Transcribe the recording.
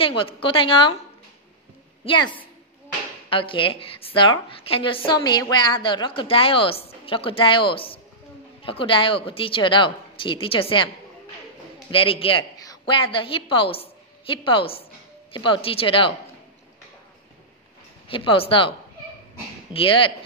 Tranh của cô Thanh không? Yes. Okay. So, can you show me where are the crocodiles? Crocodiles. Crocodile của teacher đâu? Chỉ teacher xem. Very good. Where are the hippos? Hippos. Hippo teacher đâu? Hippos đâu? Good.